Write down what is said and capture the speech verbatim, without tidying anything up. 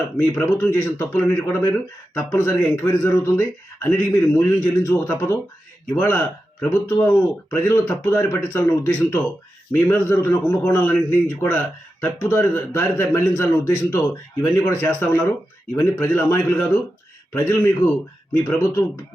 మీ ప్రభుత్వం చేసిన తప్పులన్నిటి కూడా మీరు తప్పనిసరిగా ఎంక్వైరీ జరుగుతుంది. అన్నిటికీ మీరు మూల్యం చెల్లించుకోక తప్పదు. ఇవాళ ప్రభుత్వం ప్రజలను తప్పుదారి పట్టించాలన్న ఉద్దేశంతో మీ మీద జరుగుతున్న కుంభకోణాలన్నింటి నుంచి కూడా తప్పుదారి దారి మళ్లించాలన్న ఉద్దేశంతో ఇవన్నీ కూడా చేస్తూ ఉన్నారు. ఇవన్నీ ప్రజల అమాయకులు కాదు. ప్రజలు మీకు మీ ప్రభుత్వం.